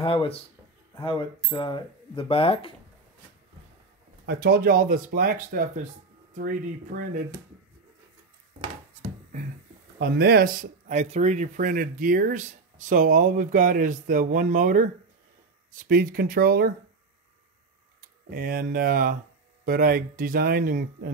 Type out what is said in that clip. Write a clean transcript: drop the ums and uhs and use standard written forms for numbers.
How it the back. I told you all this black stuff is 3D printed. On this, I 3D printed gears. So all we've got is the one motor, speed controller, and but I designed and